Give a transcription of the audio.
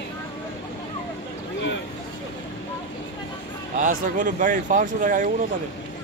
A Sokol u bëre i famshëm dhe Rai Uno tani.